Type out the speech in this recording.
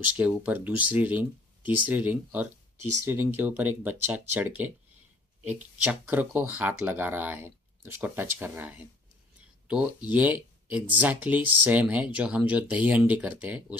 उसके ऊपर दूसरी रिंग, तीसरी रिंग, और तीसरी रिंग के ऊपर एक बच्चा चढ़ के एक चक्र को हाथ लगा रहा है, उसको टच कर रहा है। तो ये एग्जैक्टली सेम है जो हम जो दही हंडी करते हैं।